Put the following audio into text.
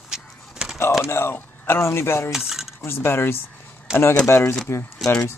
Oh no, I don't have any batteries. Where's the batteries? I know I got batteries up here. Batteries.